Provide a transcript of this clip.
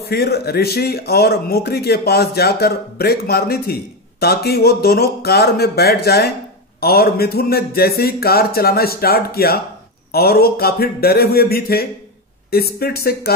फिर ऋषि और मुकरी के पास जाकर ब्रेक मारनी थी ताकि वो दोनों कार में बैठ जाएं। और मिथुन ने जैसे ही कार चलाना स्टार्ट किया और वो काफी डरे हुए भी थे, स्पीड से।